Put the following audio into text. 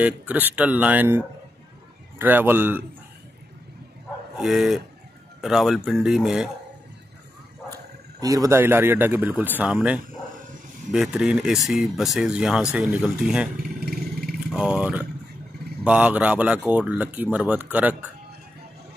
Crystal line travel, ये रावलपिंडी में पीर बधाई लारी अड्डा के बिल्कुल सामने बेहतरीन एसी बसेज यहाँ से निकलती हैं और बाग, रावलाकोट, लक्की मरवत, करक।